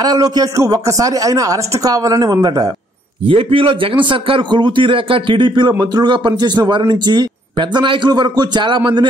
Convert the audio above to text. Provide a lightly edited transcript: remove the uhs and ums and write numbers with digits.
నారా లోకేష్ కు ఒక్కసారి అయినా అరెస్టు కావాలని ఉందట. ఏపీలో జగన్ సర్కారు కొలువు తీరాక టీడీపీలో మంత్రులుగా పనిచేసిన వారి నుంచి పెద్ద నాయకుల వరకు చాలా మందిని